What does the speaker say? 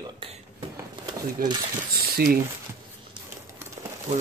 Look, so you guys can see.